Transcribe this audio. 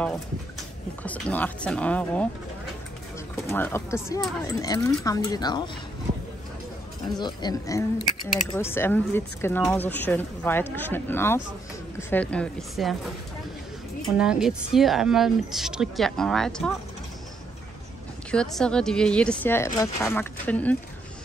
Die kostet nur 18 Euro. Ich guck mal, ob das hier in M haben die den auch. Also im M, in der Größe M sieht es genauso schön weit geschnitten aus. Gefällt mir wirklich sehr. Und dann geht es hier einmal mit Strickjacken weiter. Kürzere, die wir jedes Jahr bei Primark finden.